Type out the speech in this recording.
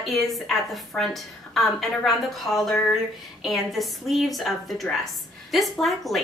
Is at the front and around the collar and the sleeves of the dress. This black